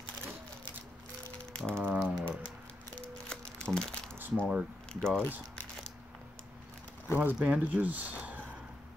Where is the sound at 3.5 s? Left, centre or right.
Centre.